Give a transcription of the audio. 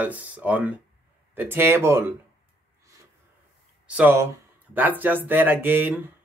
On the table. So that's just that again.